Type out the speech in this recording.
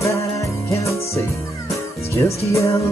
That I can't see. It's just a yellow.